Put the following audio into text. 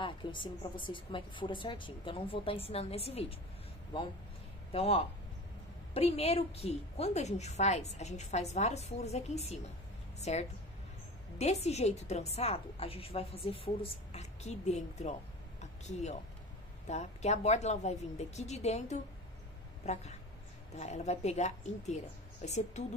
Que eu ensino pra vocês como é que fura certinho. Então, não vou estar ensinando nesse vídeo, tá bom? Então, ó, primeiro que, quando a gente faz vários furos aqui em cima, certo? Desse jeito trançado, a gente vai fazer furos aqui dentro, ó. Aqui, ó, tá? Porque a borda, ela vai vir daqui de dentro pra cá, tá? Ela vai pegar inteira. Vai ser tudo.